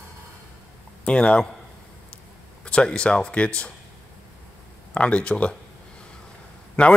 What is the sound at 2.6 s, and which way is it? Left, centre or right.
Speech, centre.